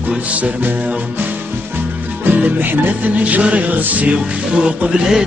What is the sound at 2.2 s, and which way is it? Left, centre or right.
Music, right.